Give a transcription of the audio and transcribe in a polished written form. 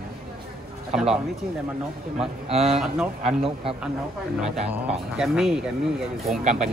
คำลอง นี่ชื่ออะไรมานพใช่ไหม อันนบ อันนบครับ อันนบ อาจารย์ของ แกมมี่แกอยู่ องค์การ